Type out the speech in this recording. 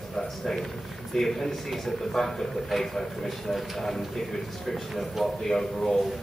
That stage. The appendices at the back of the paper, Commissioner, give you a description of what the overall